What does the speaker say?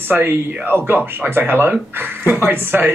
Say, oh gosh, I'd say hello. I'd say.